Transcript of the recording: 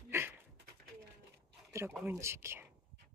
Дракончики.